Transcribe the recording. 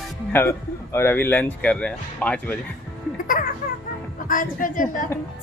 और अभी लंच कर रहे हैं 5 बजे। 5 बजे लंच।